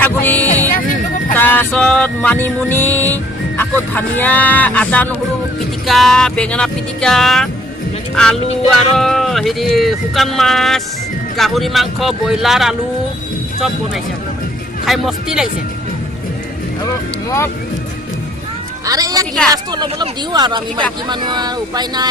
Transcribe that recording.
গুড়ি, তাৰপাছত মানিমুনি, আকৌ ধনিয়া, আদা নহৰু পিটিকা, বেঙেনা পিটিকা, আলু আৰু হেৰি শুকান মাছ, গাহৰি মাংস, ব্ৰইলাৰ, আলু চব বনাইছে। খাই মস্তি লাগিছে। আৰু ইয়াত গিলাচটো অলপ অলপ দিওঁ আৰু আমি মাইকী মানুহ আৰু উপায় নাই।